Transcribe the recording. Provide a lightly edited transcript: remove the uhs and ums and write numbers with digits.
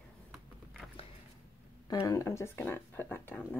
And I'm just going to put that down